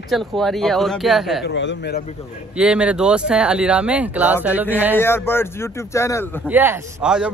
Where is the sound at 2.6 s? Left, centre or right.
Centre.